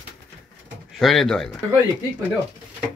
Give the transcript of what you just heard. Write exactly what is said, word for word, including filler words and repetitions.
Schöne Däume. Riktig, men då.